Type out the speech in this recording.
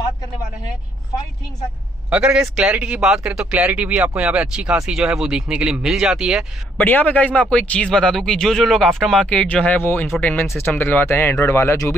बात करने वाले हैं 5 थिंग्स। अगर गाइस क्लैरिटी की बात करें तो क्लैरिटी भी आपको यहाँ पे अच्छी खासी जो है वो देखने के लिए मिल जाती है। बट यहाँ पे गाइस मैं आपको एक चीज़ बता दूं कि जो जो लोग आफ्टर मार्केट जो है वो इंफोटेनमेंट सिस्टम दिलवाते हैं एंड्रॉइड वाला, जो भी।